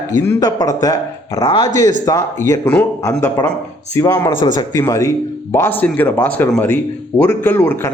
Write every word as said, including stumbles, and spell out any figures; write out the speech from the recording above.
இந்த படத்தை ராஜேஷ் தான் இயக்கணும். அந்த படம் சிவா மனசுல சக்தி மாதிரி, பாஸ் என்கிற பாஸ்கர் மாதிரி, ஒரு கல் ஒரு கண்.